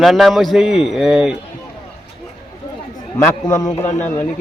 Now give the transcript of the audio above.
ওনার নাম হয়েছে এই মাকুমা মুগলার নাম।